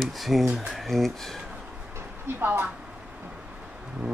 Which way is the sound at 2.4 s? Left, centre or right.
Right.